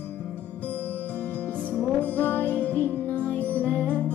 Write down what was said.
I słowa, i wina, i chleb.